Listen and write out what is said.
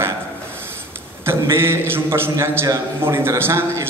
També és un personatge molt interessant, és